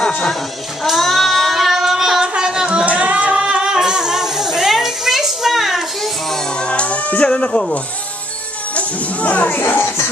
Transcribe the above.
Ah, Merry Christmas! Isa, ano nakuha mo?